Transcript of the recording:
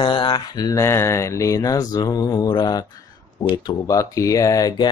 أحلى لنا زهورك، وطوبك يا.